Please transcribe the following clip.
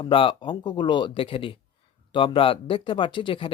আমরা অঙ্কগুলো দেখে নিই। তো আমরা দেখতে পাচ্ছি যেখানে।